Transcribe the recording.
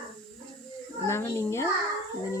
அதனால் நீங்கள் இதை.